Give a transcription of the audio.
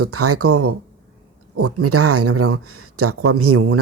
สุดท้ายก็อดไม่ได้นะพี่น้อง จากความหิวนะ